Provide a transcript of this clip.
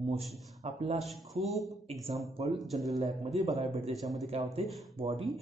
Motion. आपल्याला असे खूप एक्झाम्पल जनरल लाईफमध्ये बघायला भेटते. त्याच्यामध्ये काय होते? बॉडी.